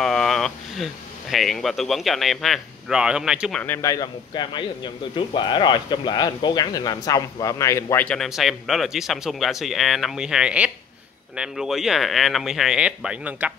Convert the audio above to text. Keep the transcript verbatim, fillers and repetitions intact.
Hẹn và tư vấn cho anh em ha. Rồi hôm nay trước mặt anh em đây là một ca máy hình nhận từ trước lễ rồi, trong lễ hình cố gắng thì làm xong và hôm nay hình quay cho anh em xem. Đó là chiếc Samsung Galaxy A năm mươi hai S. Anh em lưu ý ha, A năm mươi hai S bản nâng cấp.